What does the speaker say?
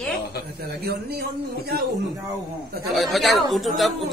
Kata lagi hok ni, hok nu jauh nu. Jauh. Hok jauh untuk